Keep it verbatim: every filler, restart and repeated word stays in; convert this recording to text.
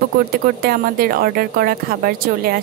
করতে করতে আমাদের অর্ডার করা খাবার চলে।